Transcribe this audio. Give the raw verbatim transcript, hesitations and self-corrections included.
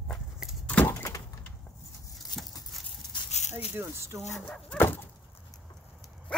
How you doing, Storm?